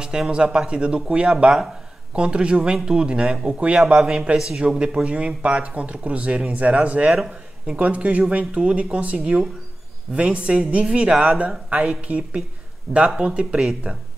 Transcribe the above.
Temos a partida do Cuiabá contra o Juventude, né? O Cuiabá vem para esse jogo depois de um empate contra o Cruzeiro em 0-0, enquanto que o Juventude conseguiu vencer de virada a equipe da Ponte Preta.